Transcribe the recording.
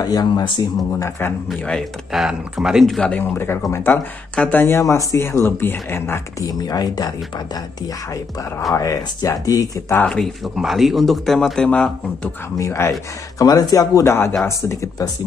Yang masih menggunakan MIUI. Dan kemarin juga ada yang memberikan komentar, katanya masih lebih enak di MIUI daripada di HyperOS. Jadi kita review kembali untuk tema-tema untuk MIUI. Kemarin sih aku udah agak sedikit pesimis.